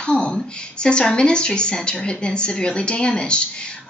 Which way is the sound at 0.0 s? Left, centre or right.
Centre.